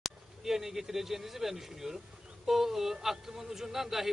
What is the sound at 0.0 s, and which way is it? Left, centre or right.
A man's voice, centre.